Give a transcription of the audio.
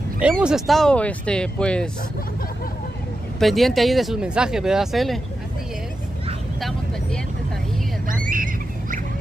Hemos estado, pues, pendiente ahí de sus mensajes, ¿verdad, Cele? Así es, estamos pendientes ahí, ¿verdad?